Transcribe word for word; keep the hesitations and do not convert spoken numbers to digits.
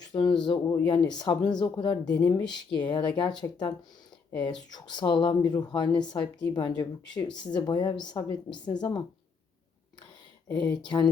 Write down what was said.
O, yani sabrınızı o kadar denemiş ki ya da gerçekten e, çok sağlam bir ruh haline sahip değil bence bu kişi. Siz de bayağı bir sabretmişsiniz ama e, kendinize